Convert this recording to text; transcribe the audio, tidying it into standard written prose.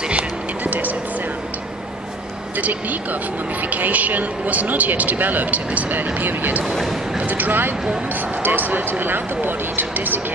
In the desert sand. The technique of mummification was not yet developed in this early period, but the dry warmth of the desert allowed the body to desiccate.